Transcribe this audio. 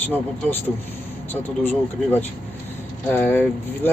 No po prostu, co tu dużo ukrywać.